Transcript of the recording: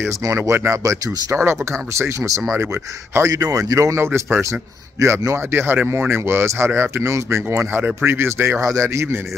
Is going and whatnot. But to start off a conversation with somebody with, how you doing? You don't know this person. You have no idea how their morning was, how their afternoon's been going, how their previous day or how that evening is.